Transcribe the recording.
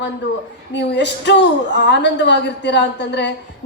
ಒಂದು ನೀವು ಎಷ್ಟು ಆನಂದವಾಗಿರ್ತೀರಾ ಅಂತಂದ್ರೆ.